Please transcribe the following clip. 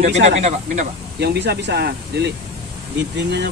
Pindah, pindah, Pak. Pindah, Pak. Yang bisa, bisa. Dili. Di telinganya.